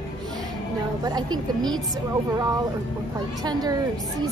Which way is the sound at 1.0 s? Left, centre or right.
Centre.